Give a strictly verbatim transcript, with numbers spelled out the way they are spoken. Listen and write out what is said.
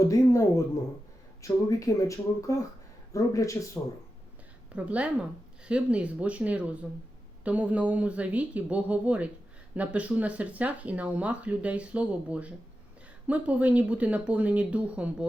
Один на одного, чоловіки на чоловіках, роблячи сором. Проблема – хибний збочений розум. Тому в Новому Завіті Бог говорить: «Напишу на серцях і на умах людей Слово Боже». Ми повинні бути наповнені Духом Божим.